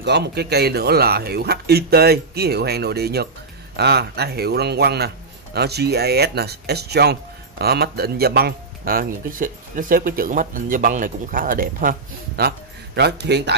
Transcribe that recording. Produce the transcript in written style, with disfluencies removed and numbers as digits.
Có một cái cây nữa là hiệu HIT, ký hiệu hàng nội địa Nhật. Đây hiệu lăng quăng nè, đó, GIS nè, S-Strong, đó, Made in Japan. Những cái nó xếp cái chữ Made in Japan này cũng khá là đẹp ha. Đó. Rồi hiện tại.